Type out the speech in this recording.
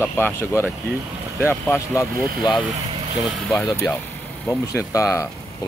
Essa parte agora aqui, até a parte lá do outro lado, chama-se do bairro da Bial. Vamos tentar.